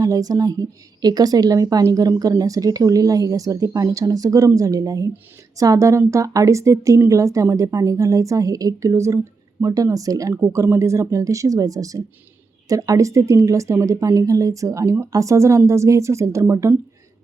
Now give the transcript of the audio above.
घालायचं नाही. एका साईडला मी पाणी गरम करण्यासाठी ठेवलेलं आहे गॅसवरती. पाणी छान असं गरम झालेलं आहे. साधारणतः 2.5 ते 3 ग्लास त्यामध्ये पाणी घालायचं आहे. 1 किलो जर मटण असेल आणि कुकरमध्ये जर आपल्याला ते शिजवायचं असेल तर 2.5 ते 3 ग्लास त्यामध्ये पाणी घालायचं. आणि असा जर अंदाज घ्यायचा असेल तर मटण.